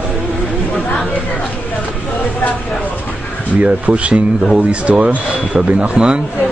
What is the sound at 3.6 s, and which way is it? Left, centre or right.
Speech, right.